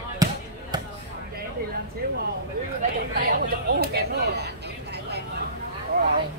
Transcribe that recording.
Vậy thì làm xíu mà. Để chụp tay ổng mà chụp ổng không kèm nữa.